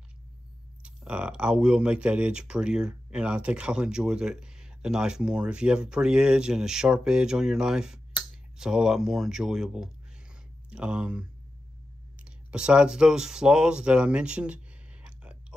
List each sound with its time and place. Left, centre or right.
0.8 s speech: centre